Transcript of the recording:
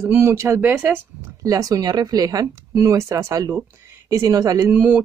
Muchas veces las uñas reflejan nuestra salud y si nos salen